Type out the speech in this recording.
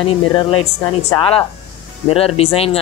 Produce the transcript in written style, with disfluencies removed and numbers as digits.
కానీ mirror lights కానీ చాలా మిర్రర్ డిజైన్.